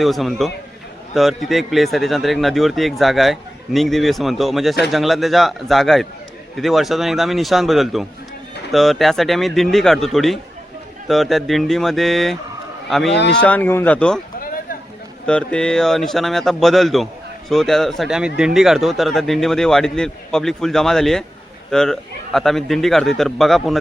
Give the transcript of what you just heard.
असं म्हणतो. तर तिथे एक प्लेस आहे. त्याच्यानंतर एक नदीवरती एक जागा आहे, निंगदेवी असं म्हणतो. म्हणजे अशा जंगलातल्या ज्या जागा आहेत तिथे वर्षातून एकदा आम्ही निशाण बदलतो. तर त्यासाठी आम्ही दिंडी काढतो थोडी. तर त्या दिंडीमध्ये आम्ही निशाण घेऊन जातो. तर ते निशाण आम्ही आता बदलतो. सो त्यासाठी आम्ही दिंडी काढतो. तर आता दिंडीमध्ये वाडीतली पब्लिक फुल जमा झाली आहे. तर आता आम्ही दिंडी काढतोय. तर बघा पूर्ण.